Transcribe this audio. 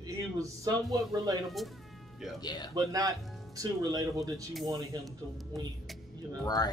He was somewhat relatable. Yeah. Yeah. But not too relatable that you wanted him to win. You know? Right.